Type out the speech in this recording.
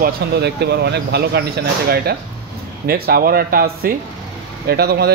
পছন্দ দেখতে পারো, অনেক ভালো কন্ডিশনে আছে গাড়িটা। নেক্সট আবারও একটা আসছি, এটা তোমাদের।